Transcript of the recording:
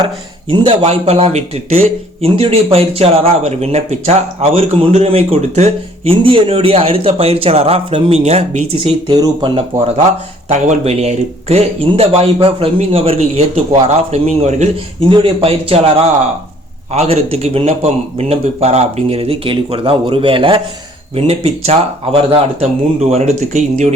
இந்த வாய்ப்பெல்லாம் விட்டுட்டு இந்தியுடைய பயிற்சியாளராக அவர் விண்ணப்பிச்சா அவருக்கு முன்னுரிமை கொடுத்து இந்திய அணியுடைய அடுத்த பயிற்சியாளராக ஃப்ளெமிங்கை பிசிசிஐ தேர்வு பண்ண போகிறதா தகவல் வெளியாயிருக்கு. இந்த வாய்ப்பை ஃப்ளெமிங் அவர்கள் ஏற்றுக்குவாரா? ஃப்ளெமிங் அவர்கள் இந்தியுடைய பயிற்சியாளராக ஆகிறதுக்கு விண்ணப்பிப்பாரா அப்படிங்கிறது கேள்விக்குறி தான். ஒருவேளை விண்ணப்பிச்சா அவர் தான் அடுத்த 3 வருடத்துக்கு இந்தியோடைய